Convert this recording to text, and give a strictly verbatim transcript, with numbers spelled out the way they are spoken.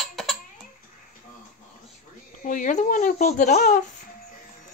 Well, you're the one who pulled it off.